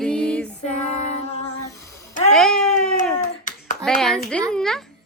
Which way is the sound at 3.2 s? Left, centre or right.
Left.